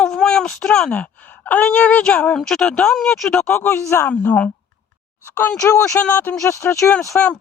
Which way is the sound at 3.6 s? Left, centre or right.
Left.